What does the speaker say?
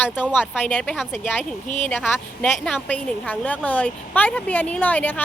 ต่างจังหวัดไฟแนนซ์ไปทำสัญญาให้ถึงที่นะคะ แนะนำไปอีกหนึ่งทางเลือกเลย ป้ายทะเบียนนี้เลยนะคะ